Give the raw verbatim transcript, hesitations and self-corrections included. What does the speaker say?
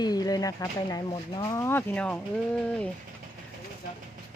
เลยนะคะ ไปไหนหมดเนาะพี่น้องเอ้ย